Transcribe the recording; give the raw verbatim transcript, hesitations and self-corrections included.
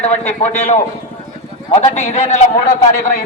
పోటీలు మొదటి ఇదే నెల మూడో తారీఖున.